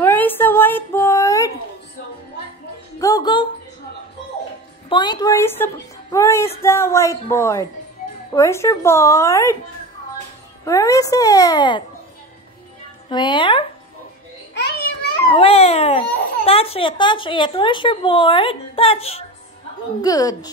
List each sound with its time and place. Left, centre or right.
0.0 s a sound: centre
3.0 s a woman's voice: centre
4.8 s a woman's voice: centre
10.6 s a woman's voice: centre
13.1 s a woman's voice: centre
14.5 s babbling: left
15.2 s a woman's voice: centre